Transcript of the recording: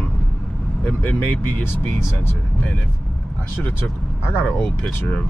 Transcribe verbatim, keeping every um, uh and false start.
It, it may be your speed sensor. And if I should have took, I got an old picture of